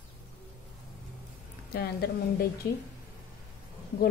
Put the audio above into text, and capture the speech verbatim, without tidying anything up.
त्यानंतर मुंडेची.